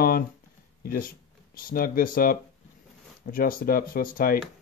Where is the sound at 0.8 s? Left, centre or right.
Left.